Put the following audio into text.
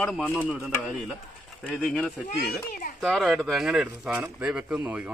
മണ്ണൊന്നും ഇടേണ്ട കാര്യമില്ല. ഇതിങ്ങനെ സെറ്റ് ചെയ്ത് സാറമായിട്ട് തേങ്ങയുടെ എടുത്ത സാധനം ദേ വെക്കുന്ന നോക്കിക്കോ.